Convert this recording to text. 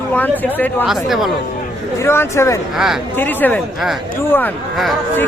168 1। আসতে বলো। 017 37 21।